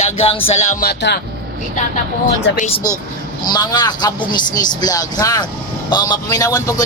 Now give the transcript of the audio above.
Daghang salamat ha. Kita ta pohon sa Facebook, Mga Kabungisngis Vlog ha. O mapaminawan po.